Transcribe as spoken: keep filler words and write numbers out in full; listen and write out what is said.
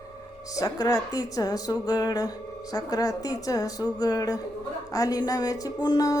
सक्रातीचं सुगड, सक्रातीचं सुगड, आली नव्याची पुन्हा.